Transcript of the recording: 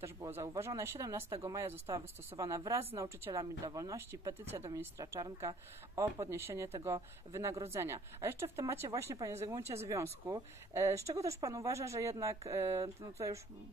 Też było zauważone, 17 maja została wystosowana wraz z nauczycielami dla wolności petycja do ministra Czarnka o podniesienie tego wynagrodzenia. A jeszcze w temacie właśnie, panie Zygmuncie, związku, z czego też pan uważa, że jednak, no tutaj już